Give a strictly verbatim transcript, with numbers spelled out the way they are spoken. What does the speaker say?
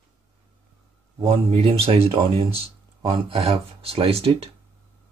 One medium sized onions on I have sliced it.